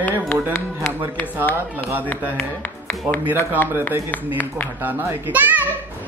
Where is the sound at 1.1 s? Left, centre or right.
Left.